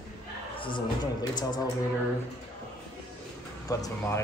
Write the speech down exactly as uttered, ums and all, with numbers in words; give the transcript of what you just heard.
This is originally Leeds House elevator, but it's been modernized.